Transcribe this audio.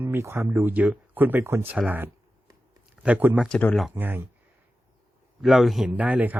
มีความรู้เยอะ คุณเป็นคนฉลาด แต่คุณมักจะโดนหลอกง่าย เราเห็นได้เลยครับ